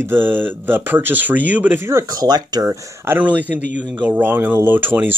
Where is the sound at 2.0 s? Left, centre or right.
Right.